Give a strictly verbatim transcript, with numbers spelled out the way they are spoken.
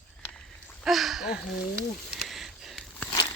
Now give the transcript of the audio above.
โอ้โห